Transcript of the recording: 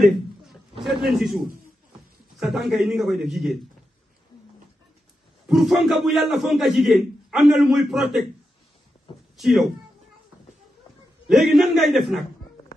Def seet leen si suuf sa tànka yi ni nga koy def jigéen. Pour fonka bu Yàlla fonka jigéen, am na lu muy protect ci yow. Léegi nan ngay def nag?